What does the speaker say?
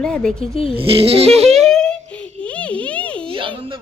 ଦେଖିକି। কি আনন্দ।